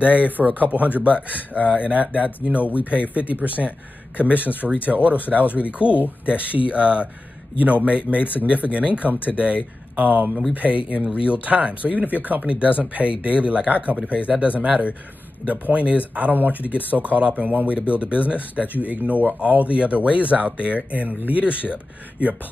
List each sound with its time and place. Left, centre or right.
0.0 s speech: right
4.4 s speech: left
4.8 s speech: right